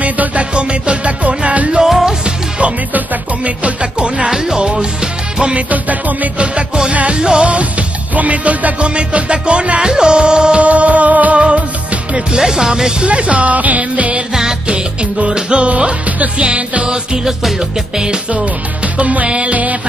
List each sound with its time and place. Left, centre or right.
0.0 s music: right
1.8 s music: centre
3.8 s music: right
5.7 s music: right
6.3 s music: right
10.6 s music: right
12.4 s music: centre
13.0 s music: right
18.9 s music: right